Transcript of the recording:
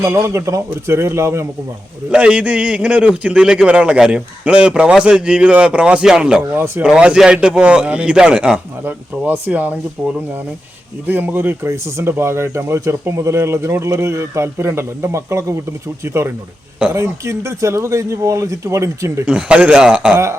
നല്ലോണം കിട്ടണം, ഒരു ചെറിയൊരു ലാഭം നമുക്കും വേണം. ഒരു അല്ല, ഇത് ഈ ഇങ്ങനെ ഒരു ചിന്തയിലേക്ക് വരാനുള്ള കാര്യം, നിങ്ങൾ പ്രവാസ ജീവിത പ്രവാസിയാണല്ലോ. പ്രവാസിയായിട്ട് ഇപ്പോ ഇതാണ്. അല്ല, പ്രവാസിയാണെങ്കിൽ പോലും ഞാൻ ഇത് നമുക്കൊരു ക്രൈസിസിന്റെ ഭാഗമായിട്ട് നമ്മൾ ചെറുപ്പം മുതലേ ഉള്ള ഇതിനോടുള്ളൊരു താല്പര്യം ഉണ്ടല്ലോ. എന്റെ മക്കളൊക്കെ വീട്ടിൽ നിന്ന് ചീത്ത പറയുന്നോട്, കാരണം എനിക്ക് എന്റെ ചെലവ് കഴിഞ്ഞ് പോകാനുള്ള ചുറ്റുപാട് എനിക്കുണ്ട്. അതെ.